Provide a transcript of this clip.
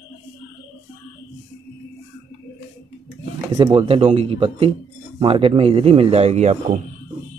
इसे बोलते हैं डोंगी की पत्ती, मार्केट में इजीली मिल जाएगी आपको।